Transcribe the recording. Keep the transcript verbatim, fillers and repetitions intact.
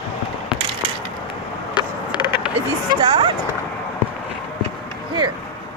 Is he stuck? Here.